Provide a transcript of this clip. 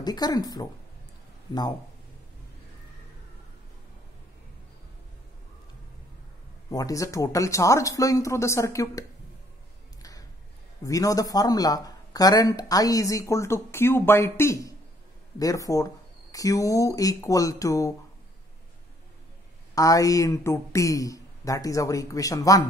The current flow. Now, what is the total charge flowing through the circuit? We know the formula, current I is equal to Q by T. Therefore, Q equal to I into T. That is our equation 1.